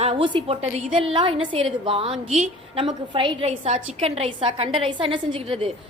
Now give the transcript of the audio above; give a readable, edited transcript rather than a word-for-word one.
ஊசி போட்டது, இதெல்லாம் என்ன செய்யறது? வாங்கி நமக்கு ஃப்ரைட் ரைஸா, சிக்கன் ரைஸா, கண்ட ரைஸா என்ன செஞ்சுக்கிட்டது?